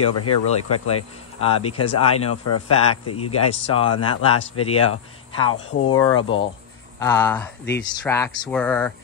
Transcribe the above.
Over here really quickly, because I know for a fact that you guys saw in that last video how horrible these tracks were.